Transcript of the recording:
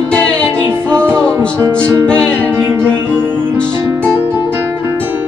Many falls, so many roads.